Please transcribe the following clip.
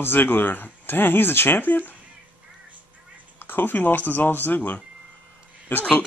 Ziggler. Damn, he's a champion? Kofi lost to Dolph Ziggler. No, he